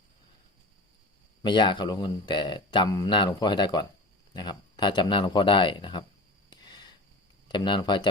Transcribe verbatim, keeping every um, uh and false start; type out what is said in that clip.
ไม่ยากครับหลวงพ่อเงินแต่จำหน้าหลวงพ่อให้ได้ก่อนนะครับ ถ้าจำหน้าหลวงพ่อได้นะครับ จำหน้าหลวงพ่อจ